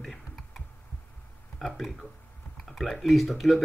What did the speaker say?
Aplico. Apply. Listo, aquí lo tenemos.